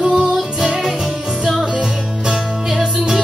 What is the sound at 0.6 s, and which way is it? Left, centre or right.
Music, centre.